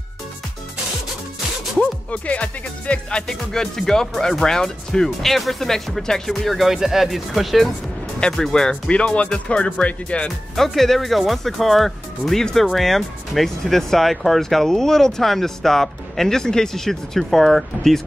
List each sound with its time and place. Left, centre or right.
1.8 s speech: left; by 7.7 s centre
8.2 s speech: centre
10.5 s speech: centre